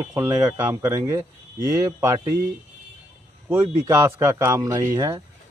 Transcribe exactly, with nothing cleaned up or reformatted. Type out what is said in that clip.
खोलने का काम करेंगे। ये पार्टी कोई विकास का काम नहीं है।